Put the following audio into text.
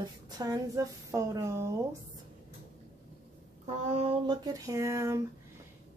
With tons of photos. Oh, look at him.